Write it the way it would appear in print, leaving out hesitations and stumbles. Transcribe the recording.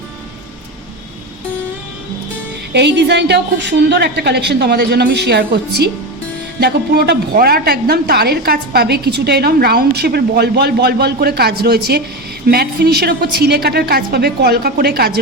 এই ডিজাইনটাও খুব সুন্দর একটা কালেকশন তোমাদের জন্য আমি শেয়ার করছি। দেখো পুরোটা ভরাট একদম তারের কাজ পাবে, কিছুটা এরকম রাউন্ড শেপের বল বল বল বল করে কাজ রয়েছে। ম্যাট ফিনিশের ওপর ছিলে কাটার কাজ পাবে, কলকা করে কাজ।